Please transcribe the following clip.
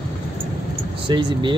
6:30.